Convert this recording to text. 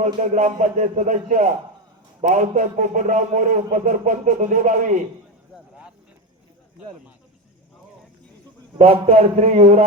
ग्रामपंचायत सदस्य, भाऊसाहेब पोपटराव मोरे उपसरपंच दुधेबावी, डॉक्टर श्री युवराज.